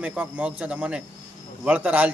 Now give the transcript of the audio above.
અમે કોંક મોગશે તો અમને વળતર હાલ.